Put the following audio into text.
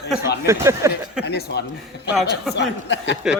สอนเนี่ย อันนี้สอน ฝากช่อง